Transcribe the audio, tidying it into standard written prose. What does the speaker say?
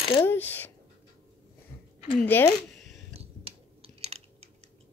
Goes. There.